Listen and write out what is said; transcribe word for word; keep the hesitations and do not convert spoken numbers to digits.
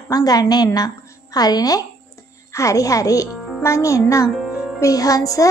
මං ගන්න එන්නම්. හරිනේ? හරි හරි. මං එන්නම්. විහංස.